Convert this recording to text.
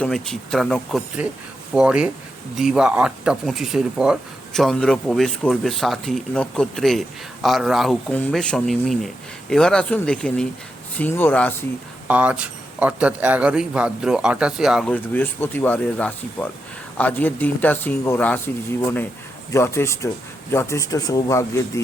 প্রথমে চিত্রা নক্ষত্রে, পরে দিবা 8টা 25-এর পর চন্দ্র প্রবেশ করবে সাথী নক্ষত্রে, আর রাহু কুম্ভে, শনি মিনে। এবার আসুন দেখে নিই সিংহ রাশি আজ অর্থাৎ 11ই ভাদ্র 28শে আগস্ট বৃহস্পতিবারের রাশিফল। আজকের দিনটা সিংহ রাশির জীবনে যথেষ্ট যথেষ্ট সৌভাগ্যের দিন।